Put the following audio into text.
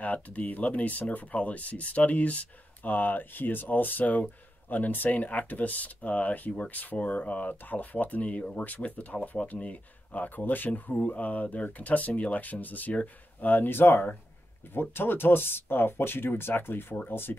At the Lebanese Center for Policy Studies. He is also an insane activist. He works for Tahaluf Watani, or works with the Tahaluf Watani coalition, who they're contesting the elections this year. Nizar, tell us what you do exactly for LCP.